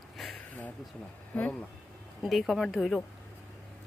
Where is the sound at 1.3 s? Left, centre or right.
Centre.